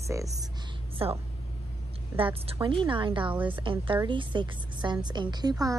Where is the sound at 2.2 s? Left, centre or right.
Centre.